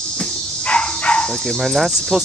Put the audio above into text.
Like, am I not supposed